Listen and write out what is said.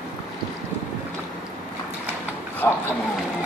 Oh, come on.